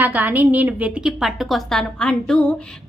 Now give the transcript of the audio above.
కానీ నేను వెతికి పట్టుకొస్తాను అంటూ.